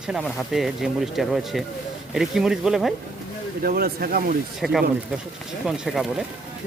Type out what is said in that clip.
আমার হাতে যে মরিচটা রয়েছে, এটা কি মরিচ বলে ভাই? এটা বলে ছেঁকা মরিচ। ছেঁকা মরিচ। দর্শক, চিকন ছেঁকা বলে।